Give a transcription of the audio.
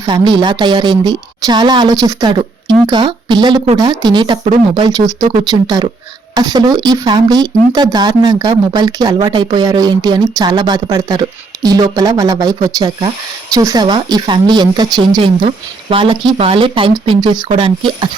Family ఇలా తయారైంది చాలా ఆలోచిస్తాడు. ఇంకా పిల్లలు కూడా తినేటప్పుడు మొబైల్ చూస్తూ కూర్చుంటారు. అసలు ఈ ఫ్యామిలీ ఇంత దారుణంగా మొబైల్ కి అలవాటైపోయారో ఏంటి అని చాలా బాధపడతారు. ఈ లోపల వాళ్ళ వైఫ్ వచ్చాక, చూసావా ఈ ఫ్యామిలీ ఎంత చేంజ్ అయిందో, వాళ్ళకి వాళ్ళే టైం స్పెండ్ చేసుకోవడానికి.